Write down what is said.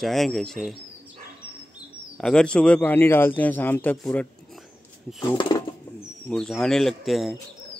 बचाएं कैसे? अगर सुबह पानी डालते हैं, शाम तक पूरा सूख मुरझाने लगते हैं।